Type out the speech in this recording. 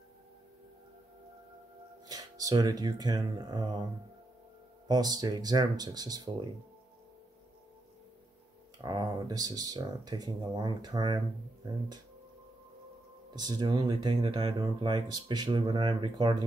so that you can pass the exam successfully. Oh, this is taking a long time, and this is the only thing that I don't like, especially when I'm recording.